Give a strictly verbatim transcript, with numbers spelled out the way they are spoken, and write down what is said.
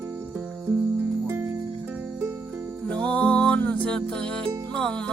นอนเสียเถิดน้อง.